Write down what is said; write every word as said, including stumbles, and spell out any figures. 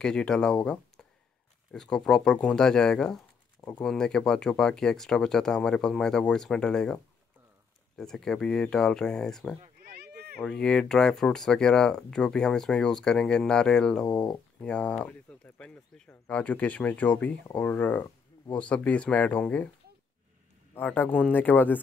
के जी डला होगा। इसको प्रॉपर गूंदा जाएगा और गूंदने के बाद जो बाकी एक्स्ट्रा बचा था हमारे पास मैदा वो इसमें डलेगा, जैसे कि अभी ये डाल रहे हैं इसमें। और ये ड्राई फ्रूट्स वगैरह जो भी हम इसमें यूज़ करेंगे, नारियल हो या काजू किशमिश जो भी, और वो सब भी इसमें ऐड होंगे। आटा गूंदने के बाद इस।